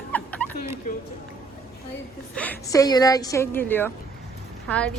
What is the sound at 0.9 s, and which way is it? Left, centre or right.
Speech, left.